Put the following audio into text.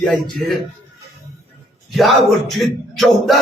यायचे. या वर्षी 14.